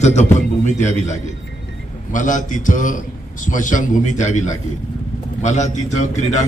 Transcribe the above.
दफनभूमी द्यावी लागेल, मला तिथं स्मशानभूमी द्यावी लागेल, मला तिथं क्रीडा.